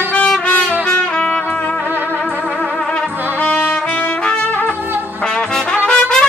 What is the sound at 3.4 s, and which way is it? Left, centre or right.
Trumpet, left.